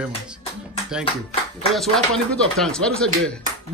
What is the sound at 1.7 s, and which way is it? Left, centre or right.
Speech, centre.